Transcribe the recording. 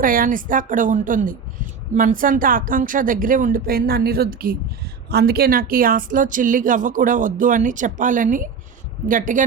ప్రయాణిస్తే అక్కడ ఉంటుంది. మనసంతా ఆకాంక్ష దగ్గరే ఉండిపోయింది అనిరుద్ధ్కి. అందుకే నాకు ఈ ఆశలో చిల్లి గవ్వ కూడా వద్దు అని చెప్పాలని గట్టిగా.